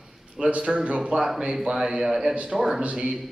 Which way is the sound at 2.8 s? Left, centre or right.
Right.